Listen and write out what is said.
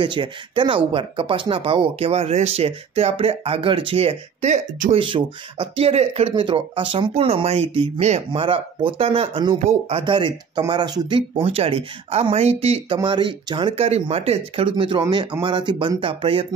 છે તેના ઉપર કપાસના ભાવો કેવા રહેશે તે આપણે આગળ છે તે જોઈશું. અત્યારે ખેડૂત મિત્રો, આ સંપૂર્ણ માહિતી મેં મારા પોતાના અનુભવ આધારિત તમારા સુધી પહોંચાડી. આ માહિતી તમારી જાણકારી માટે જ ખેડૂત મિત્રો અમે અમારાથી બનતા પ્રયત્નો.